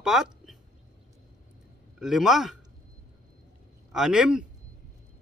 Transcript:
Apat, lima, anim.